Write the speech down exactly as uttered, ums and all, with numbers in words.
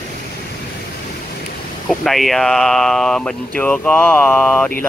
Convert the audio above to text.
Khúc này mình chưa có đi lên.